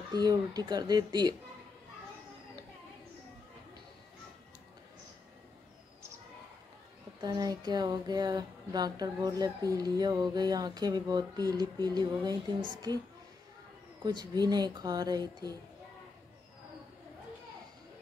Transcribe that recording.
है, उल्टी कर देती है। पता नहीं क्या हो गया, डॉक्टर बोल रहे पीलिया हो गई। आंखें भी बहुत पीली पीली हो गई थी उसकी, कुछ भी नहीं खा रही थी।